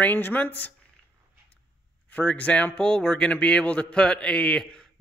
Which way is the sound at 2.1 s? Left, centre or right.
Centre.